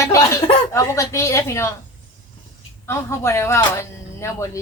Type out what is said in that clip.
เอาปกติได้พี่น้อง เอ้าเขาบ่ได้ว่าอันแนวบ่ดี